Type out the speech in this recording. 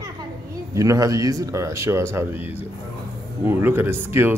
You know how to use it? All right, show us how to use it. Ooh, look at the skills.